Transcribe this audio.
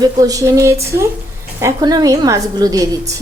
কষিয়ে নিয়েছি। এখন আমি মাছগুলো দিয়ে দিচ্ছি।